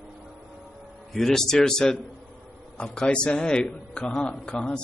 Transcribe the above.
Yudhisthira said, "Ab kaise hai? Kahan?